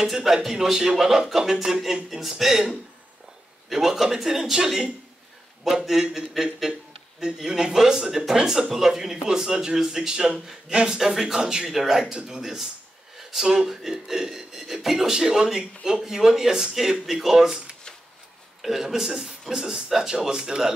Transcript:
Committed by Pinochet were not committed in Spain. They were committed in Chile. But the principle of universal jurisdiction gives every country the right to do this. So Pinochet only escaped because Mrs. Thatcher was still alive.